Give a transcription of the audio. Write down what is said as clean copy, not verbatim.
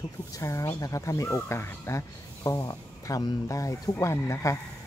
ทุกๆเช้านะคะ ถ้ามีโอกาสนะก็ทำได้ทุกวันนะคะ